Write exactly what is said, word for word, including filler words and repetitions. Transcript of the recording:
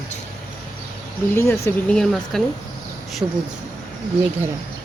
Building আছে, বিল্ডিংয়ের মাঝখানে সবুজ দিয়ে ঘেরা।